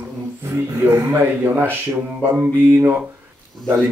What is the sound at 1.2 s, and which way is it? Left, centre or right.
Speech, right.